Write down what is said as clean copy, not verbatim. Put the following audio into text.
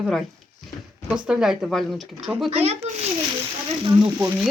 Забирай. Поставляйте валяночки в чоботи. А я поміряю. Хорошо. Ну, помір.